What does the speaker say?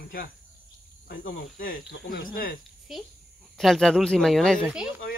Ahí toman ustedes, ¿no comen ustedes? Sí. Salsa dulce y mayonesa. Sí.